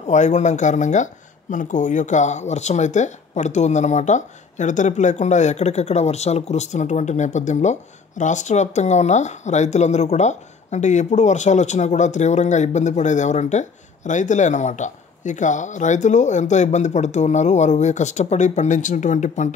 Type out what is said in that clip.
వాయుగుండం కారణంగా మనకు ఈ యొక్క వర్షం అయితే పడుతూ ఉందన్నమాట. ఎడతెరిపి లేకుండా ఎక్కడికక్కడ వర్షాలు కురుస్తున్నటువంటి నేపథ్యంలో రాష్ట్ర వ్యాప్తంగా ఉన్న రైతులందరూ కూడా, అంటే ఎప్పుడు వర్షాలు వచ్చినా కూడా తీవ్రంగా ఇబ్బంది పడేది ఎవరంటే రైతులే అన్నమాట. ఇక రైతులు ఎంతో ఇబ్బంది పడుతూ ఉన్నారు. వారు కష్టపడి పండించినటువంటి పంట.